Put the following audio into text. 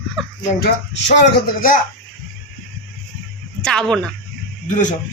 ন্যাংটা সর ওখান থেকে যা। যাবো না। দূরে সর।